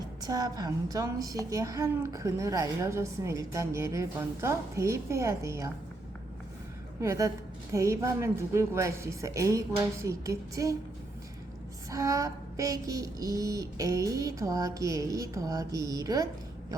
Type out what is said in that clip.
2차 방정식의 한 근을 알려줬으면 일단 얘를 먼저 대입해야 돼요. 그럼 여기다 대입하면 누굴 구할 수 있어? A 구할 수 있겠지? 4 빼기 2a 더하기 a 더하기 1은